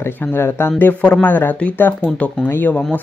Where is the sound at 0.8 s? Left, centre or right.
Left.